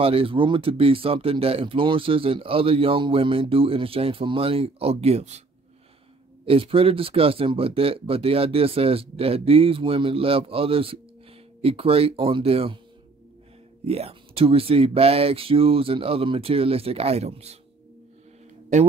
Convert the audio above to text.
Is rumored to be something that influencers and other young women do in exchange for money or gifts. It's pretty disgusting, but the idea says that these women left others equate on them, to receive bags, shoes, and other materialistic items. And